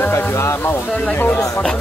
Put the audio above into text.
介紹下貓王。